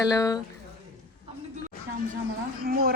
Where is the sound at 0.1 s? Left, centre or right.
Centre.